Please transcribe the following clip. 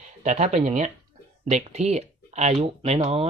แต่ถ้าเป็นอย่างเงี้ย เด็กที่อายุน้อยๆ